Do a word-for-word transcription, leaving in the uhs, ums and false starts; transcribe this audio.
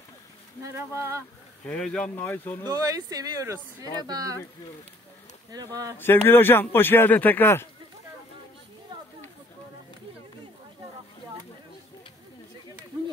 Merhaba. Heyecanla ay sonu. Doğayı seviyoruz. Merhaba. Merhaba. Sevgili hocam hoş geldin tekrar.